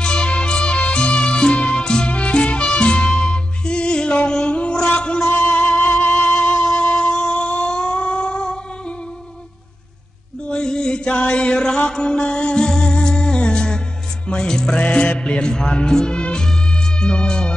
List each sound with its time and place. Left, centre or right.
0.0 s music: centre
10.5 s chant: centre
11.9 s music: centre